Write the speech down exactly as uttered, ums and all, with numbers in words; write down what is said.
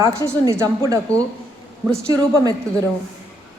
రాక్షసుని జంపుటకు మృష్టిరూపమెత్తుదురు.